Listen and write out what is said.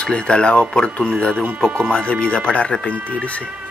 Les da la oportunidad de un poco más de vida para arrepentirse.